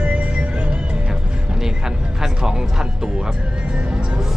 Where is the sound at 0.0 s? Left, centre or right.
Right.